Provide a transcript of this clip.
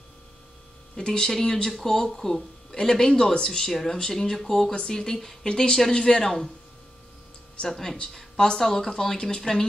Ele tem cheirinho de coco. Ele é bem doce o cheiro, é um cheirinho de coco, assim, ele tem cheiro de verão. Exatamente. Posso estar louca falando aqui, mas pra mim